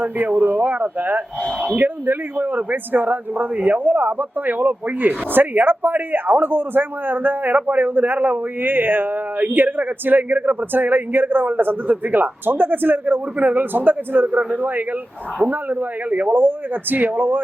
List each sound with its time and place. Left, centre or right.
0.0 s a man's voice: right